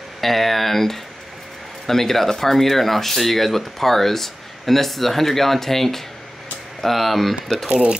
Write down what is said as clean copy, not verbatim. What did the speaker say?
And let me get out the par meter and I'll show you guys what the par is. And this is a 100-gallon tank. The total